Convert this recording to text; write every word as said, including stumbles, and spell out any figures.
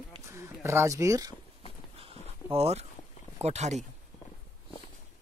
राजवीर और कोठारी।